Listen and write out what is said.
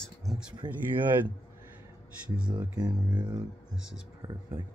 Looks pretty good. She's looking real, this is perfect.